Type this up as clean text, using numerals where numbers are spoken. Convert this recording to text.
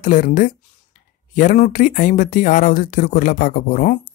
இருந்து 256வது திருக்குறளை பார்க்க போகிறோம்.